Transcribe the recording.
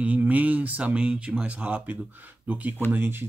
Imensamente mais rápido do que quando a gente